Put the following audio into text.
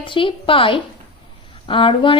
3 pi r one.